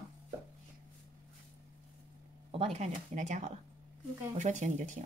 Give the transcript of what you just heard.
我帮你看着，你来夹好了。 OK。我说停你就停。